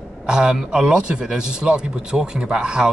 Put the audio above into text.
A lot of it, there's just a lot of people talking about how